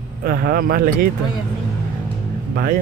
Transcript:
Ajá, más lejito. Vaya.